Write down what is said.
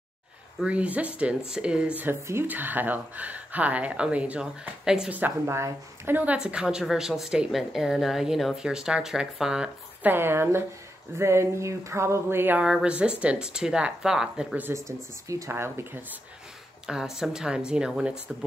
Resistance is futile. Hi, I'm Angel. Thanks for stopping by. I know that's a controversial statement, and you know, if you're a Star Trek fan, then you probably are resistant to that thought that resistance is futile, because sometimes, you know, when it's the